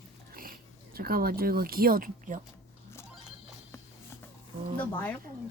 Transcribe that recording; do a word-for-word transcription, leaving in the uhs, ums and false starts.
잠깐만요, 이거 기어 좀요. 너 말고.